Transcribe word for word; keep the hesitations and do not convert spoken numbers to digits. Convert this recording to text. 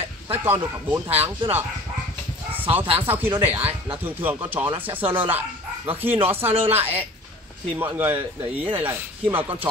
Tách con được khoảng bốn tháng, tức là sáu tháng sau khi nó đẻ ấy, là thường thường con chó nó sẽ sơ lơ lại. Và khi nó sơ lơ lại ấy, thì mọi người để ý này này, khi mà con chó.